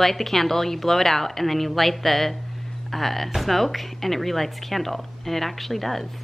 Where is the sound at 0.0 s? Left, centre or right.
Centre.